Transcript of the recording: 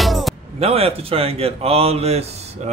Now I have to try and get all this